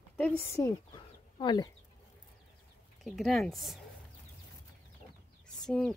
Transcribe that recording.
Teve 5. Olha, que grandes. 5.